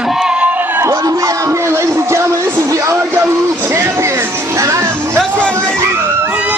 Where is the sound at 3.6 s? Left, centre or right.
Right.